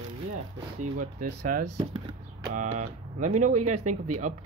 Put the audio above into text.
And yeah, we'll see what this has. Let me know what you guys think of the